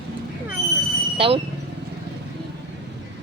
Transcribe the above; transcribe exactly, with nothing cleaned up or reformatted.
Tahu.